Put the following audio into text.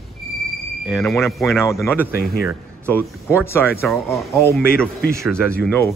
And I want to point out another thing here. So quartzites are all made of fissures, as you know.